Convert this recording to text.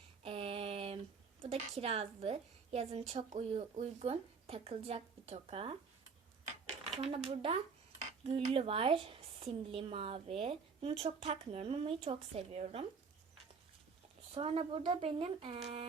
Bu da kirazlı. Yazın çok uygun takılacak bir toka. Sonra burada güllü var. Simli mavi. Bunu çok takmıyorum ama çok seviyorum. Sonra burada benim